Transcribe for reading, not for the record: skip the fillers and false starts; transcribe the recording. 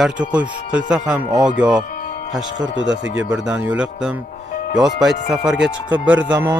Garchi qush qilsa ham ogoh, qashqir to'dasiga birdan yo'liqdim. Yoz payti safarga chiqib bir zamon.